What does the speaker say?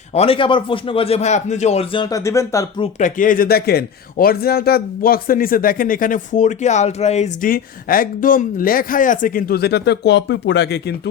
অনেকে আবার প্রশ্ন করে যে ভাই, আপনি যে অরিজিনালটা দিবেন তার প্রুফটা কি? এই যে দেখেন, অরিজিনালটা বক্সের নিচে দেখেন, এখানে 4K ultra HD একদম লেখাই আছে কিন্তু, যেটাতে কপি প্রোডাক্টে কিন্তু।